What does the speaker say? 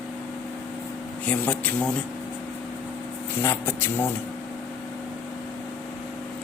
83 43.